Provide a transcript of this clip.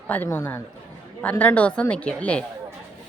13-ാം തീയതി. 12 ദിവസം നിൽക്കും അല്ലേ?